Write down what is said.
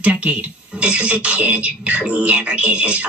Decade. This was a kid who never gave his